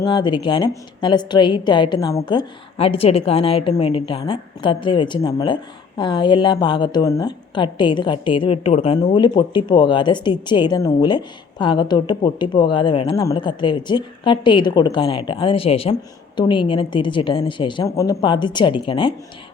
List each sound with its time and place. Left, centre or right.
0.0 s a woman's voice: centre